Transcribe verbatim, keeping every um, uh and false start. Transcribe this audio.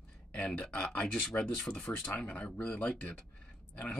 And uh, I just read this for the first time and I really liked it. And I